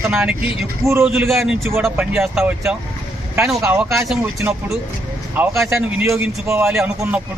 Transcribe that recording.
ఎక్కువ రోజులుగా నుంచి కూడా పనిచేస్తూ వచ్చాం. కానీ ఒక అవకాశం వచ్చినప్పుడు అవకాశాన్ని వినియోగించుకోవాలి అనుకున్నప్పుడు.